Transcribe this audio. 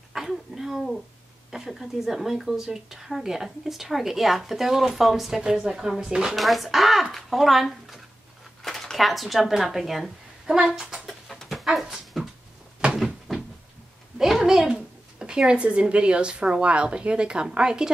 I don't know if I got these at Michael's or Target. I think it's Target, yeah. But they're little foam stickers like conversation hearts. Ah, hold on. Cats are jumping up again. Come on. Out. They haven't made appearances in videos for a while, but here they come. All right, get down.